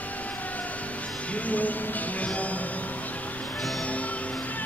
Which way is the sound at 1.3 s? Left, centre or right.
Left.